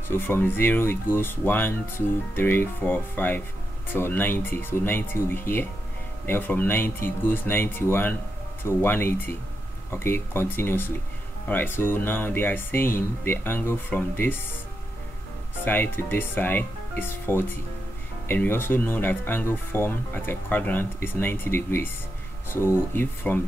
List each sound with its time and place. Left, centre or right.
0.1 s speech: left
15.6 s speech: left